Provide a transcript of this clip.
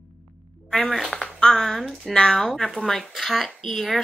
Primer on now. I put my cat ear.